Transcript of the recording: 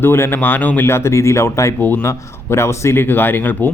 അതുപോലെ തന്നെ മാനവുമില്ലാത്ത രീതിയിൽ ഔട്ടായി പോകുന്ന ഒരവസ്ഥയിലേക്ക് കാര്യങ്ങൾ പോകും.